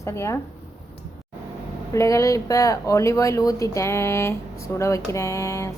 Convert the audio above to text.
சரியா பிள்ளைகள்? இப்போ ஒலிவ் ஆயில் ஊற்றிட்டேன், சுட வைக்கிறேன்.